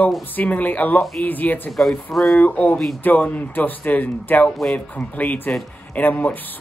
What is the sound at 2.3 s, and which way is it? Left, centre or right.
Speech, left.